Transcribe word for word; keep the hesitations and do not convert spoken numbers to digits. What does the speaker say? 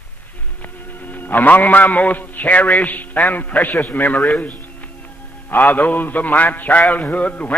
Among my most cherished and precious memories are those of my childhood when